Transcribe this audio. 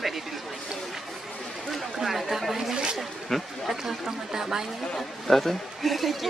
But he didn't like it. ក្រុមតាបាយនេះចាតែធ្វើក្រុមតាបាយនេះ ទៅ។